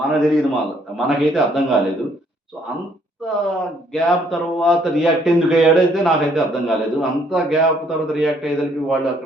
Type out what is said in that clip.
మనకు తెలియదు, మనకైతే అర్థం కాలేదు. సో అంత గ్యాప్ తర్వాత రియాక్ట్ ఎందుకు అయ్యాడో అయితే నాకైతే అర్థం కాలేదు. అంత గ్యాప్ తర్వాత రియాక్ట్ అయ్యేదానికి వాళ్ళు అక్కడ.